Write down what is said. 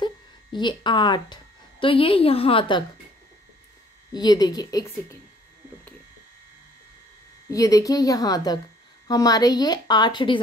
ये 8, तो ये यहाँ तक, ये देखिए एक सेकेंड रुकिए, ये देखिए यहाँ तक हमारे ये 8 डिजाइन।